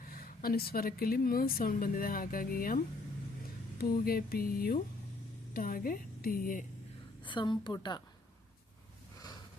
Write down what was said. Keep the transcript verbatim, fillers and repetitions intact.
ಅನುಸ್ವಾರಕ್ಕಿಲ್ಲಿ ಮ ಸೌಂಡ್ ಬಂದಿದೆ, ಹಾಗಾಗಿ M. ಪೂಗೆ P U, ಟಾಗೆ T A, ಸಂಪುಟ.